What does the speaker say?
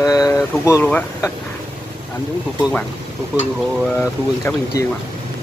Thu Phương luôn á. Anh giống Thu Phương bạn, Thu Phương cá viên chiên mà.